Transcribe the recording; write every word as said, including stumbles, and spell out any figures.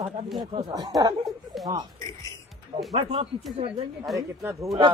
हटा दीजिए थोड़ा सा। हाँ भाई थोड़ा पीछे से हट जाइए। अरे कितना धूल।